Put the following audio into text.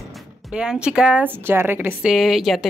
Vean, chicas, ya regresé, ya